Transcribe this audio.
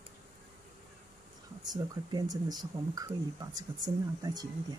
好，织到快边针的时候，我们可以把这个针啊带紧一点。